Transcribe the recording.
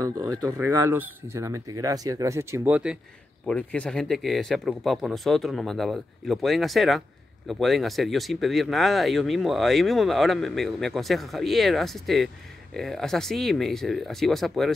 Estos regalos, sinceramente, gracias, gracias Chimbote, porque esa gente que se ha preocupado por nosotros nos mandaba, y lo pueden hacer, ¿ah? Lo pueden hacer. Yo sin pedir nada, ellos mismos, ahí mismo ahora me aconsejan: Javier, haz así, me dice, así vas a poder.